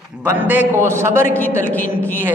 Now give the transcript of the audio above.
बंदे को सब्र की तलकीन की है।